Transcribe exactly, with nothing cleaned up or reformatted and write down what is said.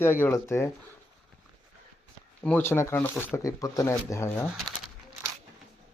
ಹೇಳುತ್ತೆ. ವಿಮೋಚನಾ ಕಾಂಡ ಪುಸ್ತಕ ಇಪ್ಪತ್ತನೇ ಅಧ್ಯಾಯ.